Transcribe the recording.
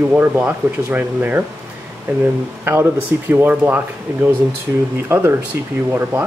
Waterblock, which is right in there. And then out of the CPU water block, it goes into the other CPU water block.